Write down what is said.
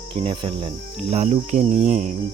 কিনে ফেললেন। লালুকে নিয়ে।